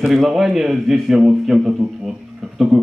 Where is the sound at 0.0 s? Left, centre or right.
Centre.